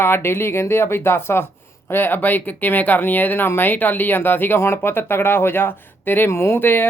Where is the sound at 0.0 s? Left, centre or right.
Left.